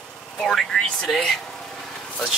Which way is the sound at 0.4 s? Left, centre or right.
Centre.